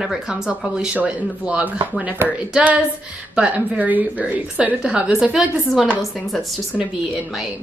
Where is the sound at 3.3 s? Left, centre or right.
Centre.